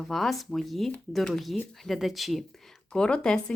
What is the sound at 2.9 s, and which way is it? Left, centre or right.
Speech, centre.